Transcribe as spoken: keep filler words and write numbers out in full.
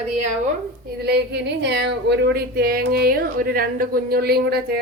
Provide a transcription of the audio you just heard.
മതിയാവും. ഇതിലേക്ക് ഇനി ഞാൻ ഒരു കൂടി തേങ്ങയും ഒരു രണ്ട് കുഞ്ഞുള്ളിയും കൂടെ.